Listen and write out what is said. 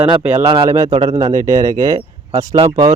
இப்போ எல்லா நாளுமே தொடர்ந்து நடந்துகிட்டே இருக்குது. ஃபஸ்ட்லாம்.